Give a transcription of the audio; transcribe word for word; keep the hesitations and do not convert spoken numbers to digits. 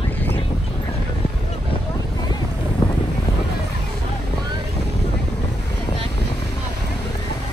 (no speech)